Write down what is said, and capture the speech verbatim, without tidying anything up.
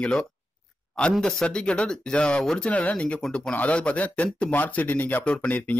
அந்த சர்டிபிகேட்டோட ஒரிஜினலை நீங்க கொண்டு போகணும். அதாவது பாத்தீங்கன்னா tenth mark sheet நீங்க அப்லோட் பண்ணிருப்பீங்க.